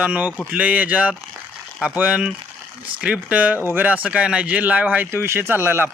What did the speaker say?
मित्रांनो, कुठल्याही ह्याच्यात आपण स्क्रिप्ट वगैरे असं काय नाही, जे लाईव्ह आहे तो विषय चाललेला.